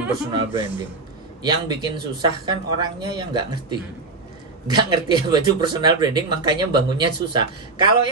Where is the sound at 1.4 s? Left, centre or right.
Centre.